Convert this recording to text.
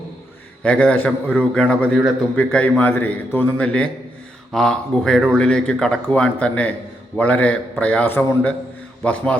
ഏകദേശം ഒരു ഗണപതിയുടെ തുമ്പിക്കൈ മാതിരി തോന്നുന്നില്ലേ? ആ ഗുഹയുടെ ഉള്ളിലേക്ക് കടക്കുവാൻ തന്നെ വളരെ പ്രയാസമുണ്ട്.